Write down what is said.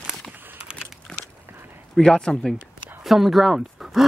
We got something. It's on the ground.